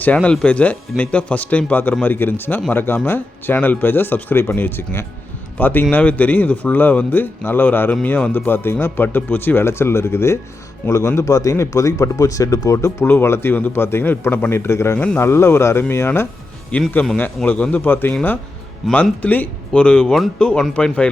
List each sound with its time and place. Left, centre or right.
0.2 s speech: centre; by 13.1 s left
13.1 s speech: left
14.5 s speech: left
14.9 s speech: left
15.2 s speech: left
16.7 s speech: left
17.4 s speech: centre
17.8 s speech: left
20.1 s speech: centre
20.4 s speech: centre